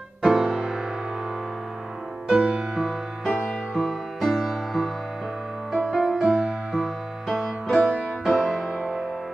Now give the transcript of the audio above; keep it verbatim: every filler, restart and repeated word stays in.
(no speech)